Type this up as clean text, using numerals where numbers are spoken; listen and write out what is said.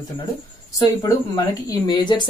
అడుగుతున్నాడు. సో ఇప్పుడు మనకి ఈ మేజర్